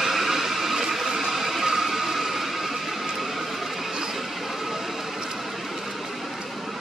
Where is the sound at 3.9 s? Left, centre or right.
Centre.